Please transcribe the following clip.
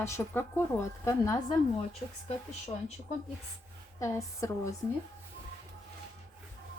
Шубка коротка на замочок з капюшончиком, XS розмір.